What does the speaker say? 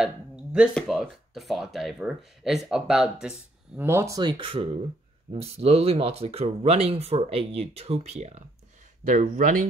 This book, The Fogdiver, is about this motley crew, this lowly motley crew, running for a utopia. They're running